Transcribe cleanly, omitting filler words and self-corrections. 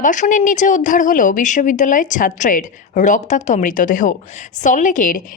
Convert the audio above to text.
আবাসনের নিচে উদ্ধার হলো বিশ্ববিদ্যালয়ের ছাত্রের রক্তাক্ত মৃতদেহ। সল্টলেকের।